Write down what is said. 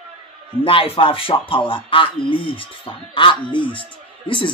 95 shot power, at least, fam. At least. This is